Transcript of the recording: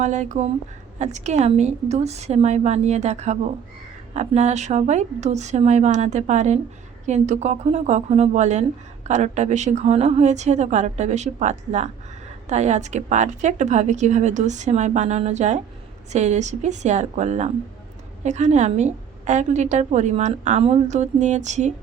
আলাইকুম। আজকে আমি দুধ সেমাই বানিয়ে দেখাবো। আপনারা সবাই দুধ সেমাই বানাতে পারেন, কিন্তু কখনো কখনো বলেন কারোরটা বেশি ঘন হয়েছে তো কারোরটা বেশি পাতলা। তাই আজকে পারফেক্টভাবে কিভাবে দুধ সেমাই বানানো যায় সেই রেসিপি শেয়ার করলাম। এখানে আমি 1 লিটার পরিমাণ আমুল দুধ নিয়েছি।